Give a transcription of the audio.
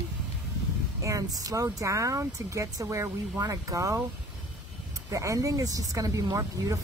and slow down to get to where we want to go, the ending is just going to be more beautiful.